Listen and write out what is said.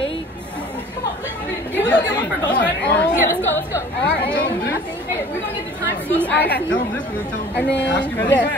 H. Come on, you gonna get one for Ghost Rider? Yeah, let's go, let's go. R A, I think. Hey, we're gonna get the time T I C. And then, yes.